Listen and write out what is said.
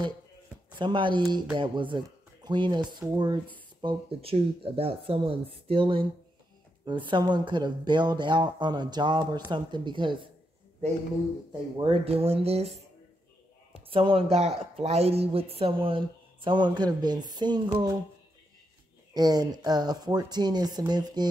Somebody that was a Queen of Swords spoke the truth about someone stealing, or someone could have bailed out on a job or something because they knew that they were doing this. Someone got flighty with someone. Someone could have been single. And 14 is significant.